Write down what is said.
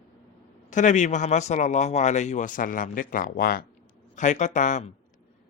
ท่านนบีมุฮัมมัดศ็อลลัลลอฮุอะลัยฮิวะซัลลัมได้กล่าวว่า ใครก็ตาม